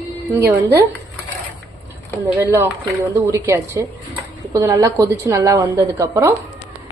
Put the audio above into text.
இங்கே வந்து அந்த வெல்லம் இது வந்து உருக்கியாச்சு. இப்போ இது நல்லா கொதிச்சு நல்லா வந்ததுக்கப்புறம்.